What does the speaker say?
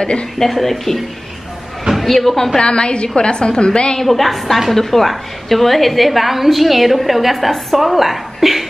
Olha, dessa daqui. E eu vou comprar mais de coração também, vou gastar quando eu for lá. Eu vou reservar um dinheiro pra eu gastar só lá.